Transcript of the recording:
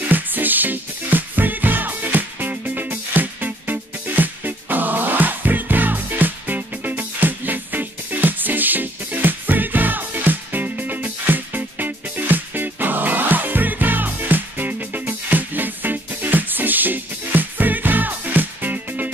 C'est chic. Freak out. Freak out. Le freak, c'est chic. Freak out. Freak out. Le freak, c'est chic. Freak out.